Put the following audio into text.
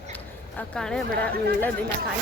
ഒക്കെയാണ് ഇവിടെ ഉള്ളത്. ഞാൻ.